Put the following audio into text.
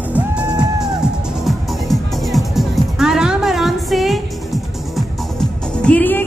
आराम आराम से गिरिए।